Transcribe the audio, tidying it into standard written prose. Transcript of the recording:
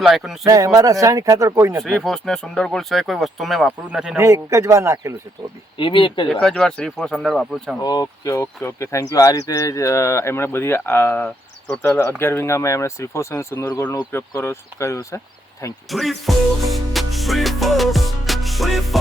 લાયક. ના, એમાં રાસાયણિક ખાતર કોઈ નથી. શ્રી ફોસ ને સુંદર ગોલ્ડ સિવાય કોઈ વસ્તુ મેં વાપર્યું જ નથી ને. મેં એક જ વાર નાખેલું છે તો બી. એ બી એક જ. એક જ વાર શ્રી ફોસ અંદર વાપરું છું. Okay, thank you. આ રીતે જ એમણે બધી ટોટલ 11 વીંગામાં એમણે શ્રીફોસ અને સુંદર ગોલ્ડનો ઉપયોગ કર્યો છે. Thank you. 3 4 3 4 3.